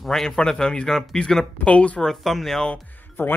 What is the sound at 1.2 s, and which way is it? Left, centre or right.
Speech, left.